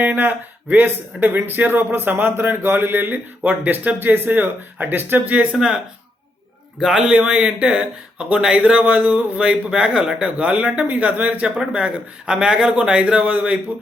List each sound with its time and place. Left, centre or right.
0.0 s speech: right
5.5 s speech: centre
7.1 s speech: centre